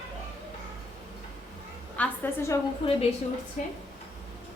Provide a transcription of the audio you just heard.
আস্তে আস্তে সব উপরে বেশি উঠছে।